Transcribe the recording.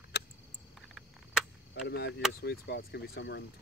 I'd imagine your sweet spot's gonna be somewhere in the